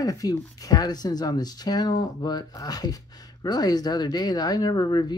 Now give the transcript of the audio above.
A few Cadisens on this channel, but I realized the other day that I never